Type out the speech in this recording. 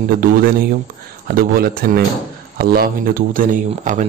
ദൂതനെയും അതുപോലെ തന്നെ അള്ളാഹുവിന്റെ ദൂതനെയും അവൻ.